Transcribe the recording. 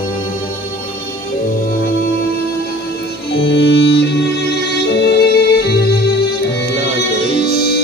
Vloggers.